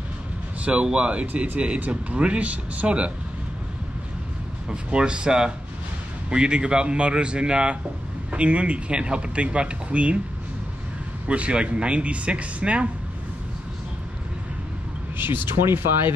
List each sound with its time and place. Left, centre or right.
0.6 s speech: right
1.2 s speech: right
4.6 s speech: centre
11.2 s speech: right
15.1 s speech: right